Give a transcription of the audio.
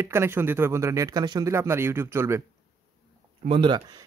Connection দিতে হবে বন্ধুরা। নেট কানেকশন দিলে আপনার ইউটিউব চলবে বন্ধুরা।